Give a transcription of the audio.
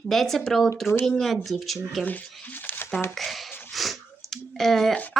Йдеться про отруєння дівчинки. Так.